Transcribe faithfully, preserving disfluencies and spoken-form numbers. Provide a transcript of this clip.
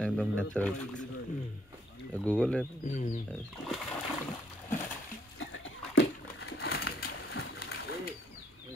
একদম ন্যাচারাল গুগলের।